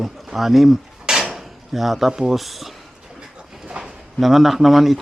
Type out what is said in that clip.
Anim. Ya, tapos nanganak naman.